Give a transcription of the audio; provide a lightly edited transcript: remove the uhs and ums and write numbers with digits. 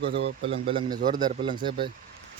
છો પલંગ બલંગને જોરદાર પલંગ છે ભાઈ.